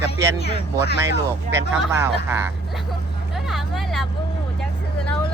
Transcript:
ก็เปลี่ยนบทใหม่ลูก เปลี่ยนคำเว้าค่ะ แล้วถามว่าหลับบ่ฮู้จักชื่อเรา